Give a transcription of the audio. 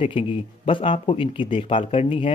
रखेंगी। बस आपको इनकी देखभाल करनी है।